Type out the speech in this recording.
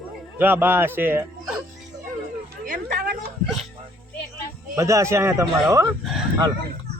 જો આ બા છે, બધા છે અહીંયા તમારા હો. હાલો.